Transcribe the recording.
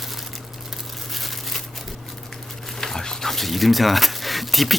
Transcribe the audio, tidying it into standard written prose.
아, 갑자기 이름 생각나다. DP.